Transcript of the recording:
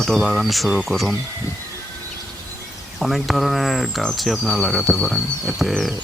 ছোট বাগান শুরু করুন। অনেক ধরনের গাছই আপনারা লাগাতে পারেন, এতে।